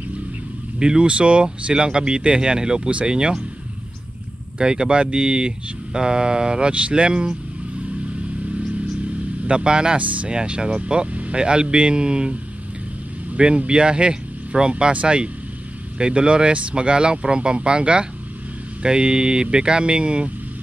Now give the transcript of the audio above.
Biluso, Silang Cavite. Ayan, hello po sa inyo. Kay Kabady Rochlem Dapanas. Ayan, shoutout po. Kay Alvin Benbiahe from Pasay. Kay Dolores Magalang from Pampanga. Kay Becoming